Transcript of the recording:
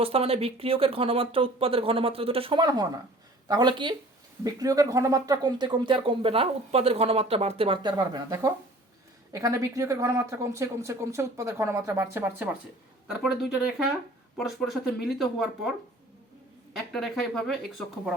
অবস্থা মানে বিক্রিয়কের ঘনমাত্রা উৎপাদের ঘনমাত্রা দুটো সমান হওয়া না। তাহলে কি বিক্রিয়কের ঘনমাত্রা কমতে কমতে আর কমবে না, উৎপাদের ঘনমাত্রা বাড়তে বাড়তে আর বাড়বে না। দেখো এখানে বিক্রিয়কের ঘনমাত্রা কমছে কমছে কমছে, উৎপাদের ঘনমাত্রা বাড়ছে বাড়ছে বাড়ছে। তারপরে দুইটা রেখা পরস্পরের সাথে মিলিত হওয়ার পর একটা রেখা এভাবে এক্স অক্ষ বরাবর।